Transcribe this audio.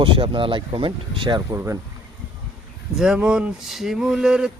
অবশ্যই আপনারা like, comment, share করবেন। যেমন শিমুলের।